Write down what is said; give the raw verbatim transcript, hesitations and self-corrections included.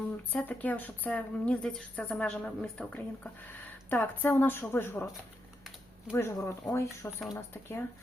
Це таке, що це, мені здається, що це за межами міста Українка. Так, це у нас що, Вишгород. Вишгород. Ой, що це у нас таке?